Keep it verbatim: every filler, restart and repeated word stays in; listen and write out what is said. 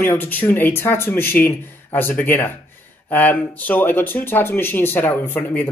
How to tune a tattoo machine as a beginner. Um, so I got two tattoo machines set out in front of me at the